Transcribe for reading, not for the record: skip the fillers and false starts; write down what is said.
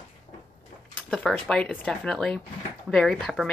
The first bite is definitely very peppermint.